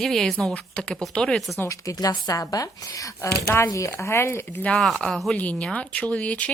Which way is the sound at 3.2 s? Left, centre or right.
Left.